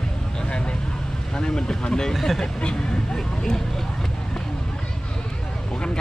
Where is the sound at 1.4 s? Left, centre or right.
Centre.